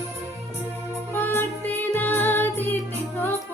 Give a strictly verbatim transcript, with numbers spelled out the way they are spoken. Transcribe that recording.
পারতে না দিতে।